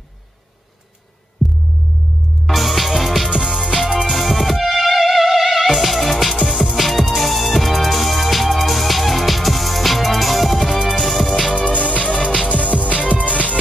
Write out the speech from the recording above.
(no speech)